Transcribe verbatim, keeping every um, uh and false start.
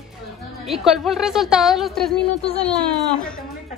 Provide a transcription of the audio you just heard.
¿Y cuál fue el resultado de los tres minutos en la...?